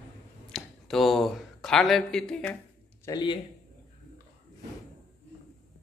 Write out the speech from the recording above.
तो खा ले पीते हैं, चलिए।